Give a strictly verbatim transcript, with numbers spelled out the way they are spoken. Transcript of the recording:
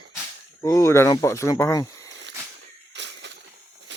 Oh, dah nampak Sungai Pahang.